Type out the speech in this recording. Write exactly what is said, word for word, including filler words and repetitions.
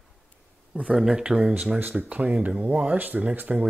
With our nectarines nicely cleaned and washed, the next thing we